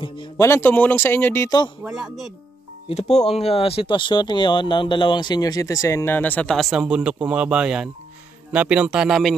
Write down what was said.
Walang tumulong sa inyo dito. Wala gid. Ito po ang sitwasyon ngayon ng dalawang senior citizen na nasa taas ng bundok po mga bayan na pinuntahan namin.